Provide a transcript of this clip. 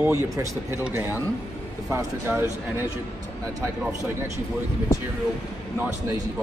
More you press the pedal down, the faster it goes, and as you take it off, so you can actually work the material nice and easy.